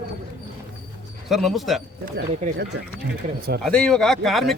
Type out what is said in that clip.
Sir ನಮಸ್ತೆ. ಅದೇ ಇವಾಗ ಕಾರ್ಮಿಕ.